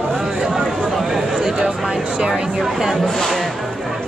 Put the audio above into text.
So you don't mind sharing your pens a bit.